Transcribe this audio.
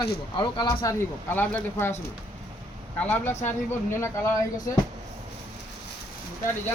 থাকিব আৰু কালাৰ চাই থাকিব। কালাৰবিলাক দেখুৱাই আছোঁ মই, কালাৰবিলাক চাই থাকিব। ধুনীয়া ধুনীয়া কালাৰ আহি গৈছে। দুটা ডিজাইন।